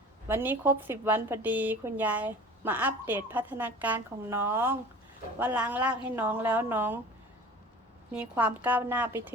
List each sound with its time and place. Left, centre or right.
0.3 s speech: centre
8.1 s speech: centre